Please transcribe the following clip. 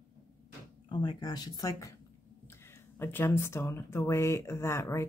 Oh my gosh, it's like a gemstone, the way that right